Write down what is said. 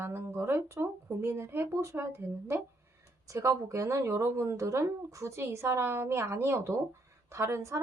거를 좀 고민을 해보셔야 되는데, 제가 보기에는 여러분들은 굳이 이 사람이 아니어도 다른